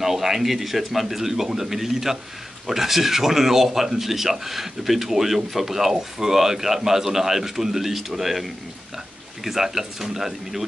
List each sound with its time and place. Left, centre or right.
0.0 s speech: centre